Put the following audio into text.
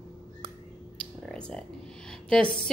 Where is it? The